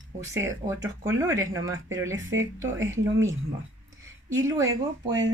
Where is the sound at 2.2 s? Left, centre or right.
Right.